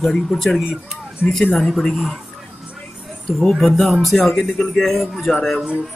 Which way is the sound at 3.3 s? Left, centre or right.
Centre.